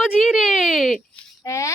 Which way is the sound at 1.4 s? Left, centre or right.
Left.